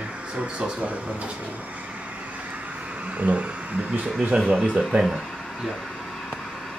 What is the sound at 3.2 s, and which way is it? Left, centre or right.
Speech, right.